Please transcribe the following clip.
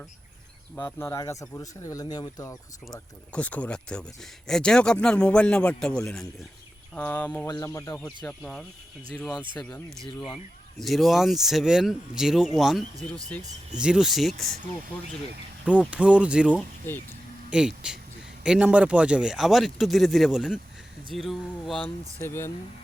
বা আপনার আগাছা পরিষ্কার, এগুলো নিয়মিত খোঁজখবর রাখতে হবে। খোঁজখবর রাখতে হবে। যাই হোক, আপনার মোবাইল নাম্বারটা বলেন আঙ্কেল। মোবাইল নাম্বারটা হচ্ছে আপনার 01701 01701 06 06 2408। 240 8। 8, এই নাম্বারে পাওয়া যাবে। আবার একটু ধীরে ধীরে বলেন। 017।